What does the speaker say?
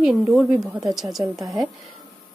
Indoor भी बहुत अच्छा चलता है।